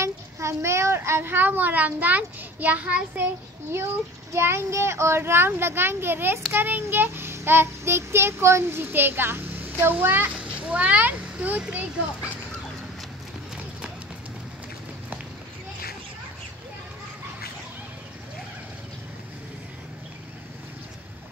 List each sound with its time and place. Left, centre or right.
0.0 s child singing: right
1.3 s a child's voice: right
3.7 s a child's voice: right